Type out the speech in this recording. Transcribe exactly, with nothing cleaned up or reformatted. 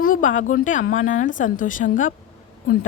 నువ్వు బాగుంటే అమ్మా నాన్నలు సంతోషంగా ఉంటారు.